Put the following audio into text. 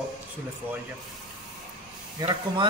sulle foglie. Mi raccomando.